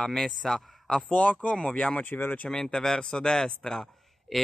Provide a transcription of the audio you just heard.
Messa a fuoco. Muoviamoci velocemente verso destra e